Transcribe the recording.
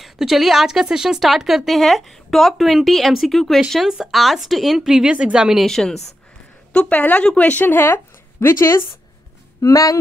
तो चलिए आज का सेशन स्टार्ट करते हैं, top 20 MCQ questions asked in previous examinations. तो पहला जो क्वेश्चन है which is